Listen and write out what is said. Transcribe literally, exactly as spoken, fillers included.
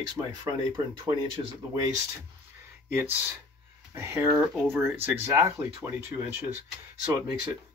Makes my front apron twenty inches at the waist. It's a hair over, it's exactly twenty-two inches, so it makes it